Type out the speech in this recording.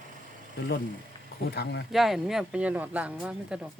จนล้นคูถังนะ ยายเห็นเมียเป็นยาหลอดล้างว่ามีแต่ดอก